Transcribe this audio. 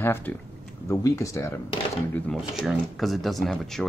Have to. The weakest atom is going to do the most sharing because it doesn't have a choice.